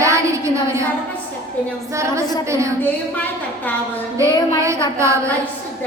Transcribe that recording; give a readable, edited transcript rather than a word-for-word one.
വരാനിരിക്കുന്നവനും സർവശക്തനും സർവശക്തനും ദൈവമായ കർത്താവ് ദൈവമായ കർത്താവ് പരിശുദ്ധൻ.